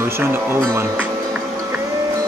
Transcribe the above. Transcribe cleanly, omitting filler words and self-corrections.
We're showing the old one.